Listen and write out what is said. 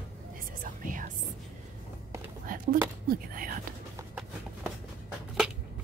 This is a mess. Look at that.